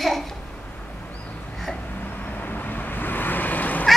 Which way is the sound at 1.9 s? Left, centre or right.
Left.